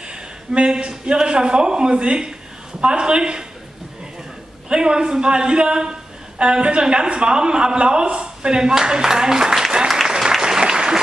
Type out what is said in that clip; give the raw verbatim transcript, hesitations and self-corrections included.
Mit irischer Folkmusik. Patrick, bring uns ein paar Lieder. Äh, bitte einen ganz warmen Applaus für den Patrick Steinbach.